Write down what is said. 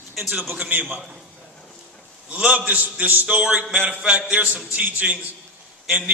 Into the book of Nehemiah. Love this story. Matter of fact, there's some teachings in